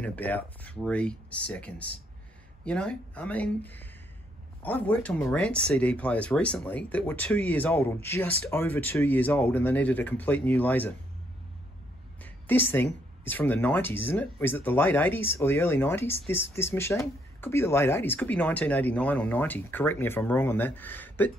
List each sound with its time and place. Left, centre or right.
0.0 s speech: centre
12.2 s speech: centre